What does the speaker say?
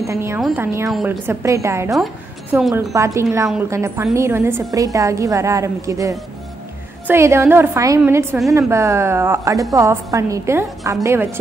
தனியாகவும் தனியாக உங்களுக்கு செப்பரேட் ஆகிடும். ஸோ உங்களுக்கு பார்த்தீங்களா, உங்களுக்கு அந்த பன்னீர் வந்து செப்பரேட் ஆகி வர ஆரம்பிக்குது. ஸோ இதை வந்து ஒரு 5 மினிட்ஸ் வந்து நம்ம அடுப்பை ஆஃப் பண்ணிவிட்டு அப்படியே வச்சு.